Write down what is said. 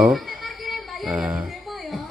Nah.